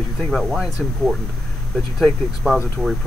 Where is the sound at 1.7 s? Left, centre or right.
Centre.